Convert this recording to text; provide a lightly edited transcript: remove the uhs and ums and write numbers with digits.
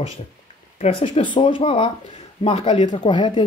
Para essas pessoas, vá lá, marca a letra correta.